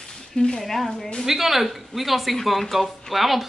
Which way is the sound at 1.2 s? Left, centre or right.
Centre.